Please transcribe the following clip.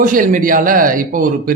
social மீடியால இப்போ ஒரு